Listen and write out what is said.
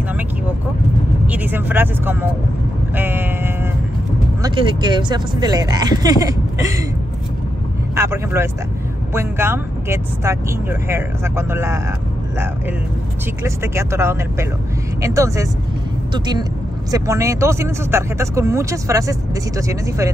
No me equivoco. Y dicen frases como, no que sea fácil de leer. Ah, por ejemplo esta. When gum gets stuck in your hair. O sea, cuando el chicle se te queda atorado en el pelo. Entonces, todos tienen sus tarjetas con muchas frases de situaciones diferentes.